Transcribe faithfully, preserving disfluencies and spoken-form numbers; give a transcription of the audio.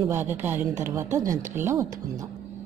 బాగా కాగిన తర్వాత జంతికల్లో ఒత్తుకుందాం.